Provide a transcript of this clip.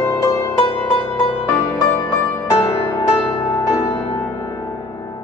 (no speech)